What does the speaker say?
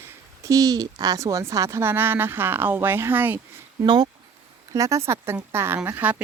ที่สวนสาธารณะนะคะ เอาไว้ให้นก และก็สัตว์ต่างๆนะคะ